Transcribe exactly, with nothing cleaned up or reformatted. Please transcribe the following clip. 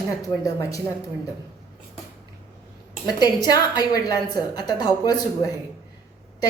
नातवंड, माझी नातवंड. मग त्यांच्या आईवडिलांचं आता धावपळ सुरू आहे.